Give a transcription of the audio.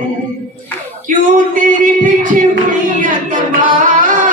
क्यों तेरी पीछे हुई तबाह।